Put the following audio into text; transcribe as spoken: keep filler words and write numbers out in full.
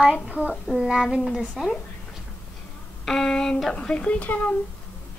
I put lavender scent and I'll quickly turn on.